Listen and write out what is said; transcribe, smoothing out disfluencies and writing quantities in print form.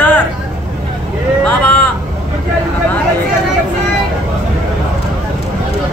बाबा।